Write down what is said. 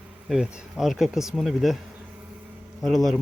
Evet, arka kısmını bile arılarımız.